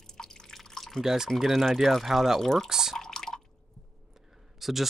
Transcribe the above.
You guys can get an idea of how that works. So just